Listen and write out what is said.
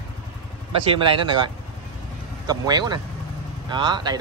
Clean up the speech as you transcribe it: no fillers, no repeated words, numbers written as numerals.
Ba sim ở đây nữa nè các bạn. Cầm ngoéo nè. Đó, đầy.